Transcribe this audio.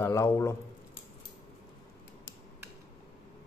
Là lâu luôn.